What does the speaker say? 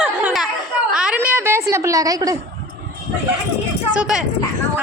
அருமையா பேசின பிள்ளை, கை கொடு. சூப்பர்.